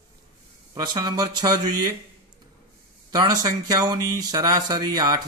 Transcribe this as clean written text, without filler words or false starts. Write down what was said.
પ્રશ્ન નંબર 6 જોઈએ. ત્રણ સંખ્યાઓની સરાસરી 8.